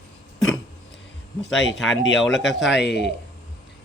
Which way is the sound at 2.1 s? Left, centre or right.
Centre.